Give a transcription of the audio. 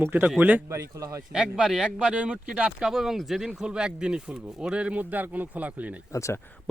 মুক্তিটা খুলে একবারই খোলা হয়। একবারই ওই মুটকিটা আটকাবো এবং যেদিন খুলবো একদিনই খুলবো, ওর মধ্যে আর কোনো খোলাখুলি নাই। আচ্ছা।